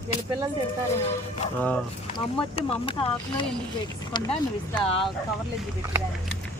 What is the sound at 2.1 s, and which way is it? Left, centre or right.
Speech, centre.